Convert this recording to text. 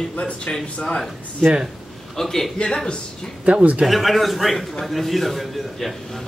Let's change sides. Yeah. Okay. Yeah, that was stupid. That was gay. And it was rigged. Like, they knew they were going to do that. Yeah.